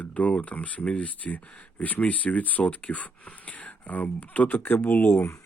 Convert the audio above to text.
До там 70-80%. То таке було.